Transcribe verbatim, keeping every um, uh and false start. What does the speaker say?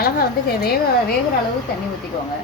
மிளகா வந்து வேக வேகிற அளவு தண்ணி ஊற்றிக்கோங்க.